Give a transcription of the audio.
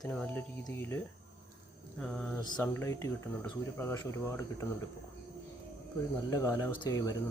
നല്ല രീതിയിൽ സൺലൈറ്റ് കിട്ടുന്നുണ്ട്, സൂര്യപ്രകാശം ഒരുപാട് കിട്ടുന്നുണ്ട്. ഇപ്പോൾ ഒരു നല്ല കാലാവസ്ഥയായി വരുന്നുണ്ട്.